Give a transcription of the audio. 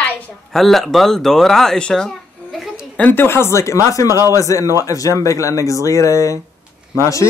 عائشة. هلا ضل دور عائشة. انت وحظك، ما في مغاوزة انه وقف جنبك لأنك صغيرة. ماشي؟